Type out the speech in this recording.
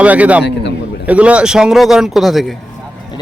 একই দাম। একই দাম পড়বে। এগুলো সংগ্রহ করেন কোথা থেকে?